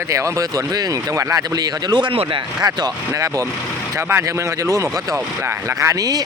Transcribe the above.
แถวอำเภอสวนผึ้งจังหวัดราชบุรีเขาจะรู้กันหมดนะค่าเจาะนะครับผมชาวบ้านชาวเมืองเขาจะรู้หมดก็เจาะราคานี้